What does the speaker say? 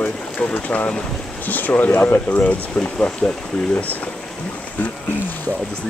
Over time, destroy the road. Yeah, I bet the road's pretty fucked up through this. So I'll just